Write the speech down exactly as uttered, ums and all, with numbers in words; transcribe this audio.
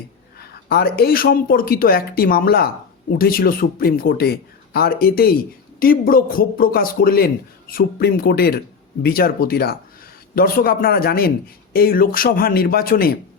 আর এই সম্পর্কিত একটি মামলা উঠেছিল সুপ্রিম কোর্টে, আর এতেই তীব্র ক্ষোভ প্রকাশ করলেন সুপ্রিম কোর্টের বিচারপতিরা। দর্শক, আপনারা জানেন, এই লোকসভা নির্বাচনে।